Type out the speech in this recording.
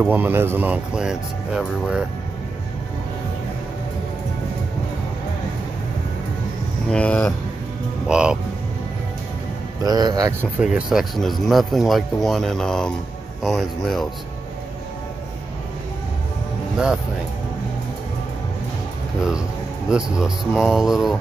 Woman isn't on clearance everywhere. Yeah. Wow. Their action figure section is nothing like the one in Owings Mills. Nothing. Because this is a small little